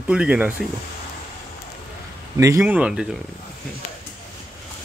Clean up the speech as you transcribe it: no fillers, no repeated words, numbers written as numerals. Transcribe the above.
돌리게 해놨어 이거. 내 힘으로는 안 되죠.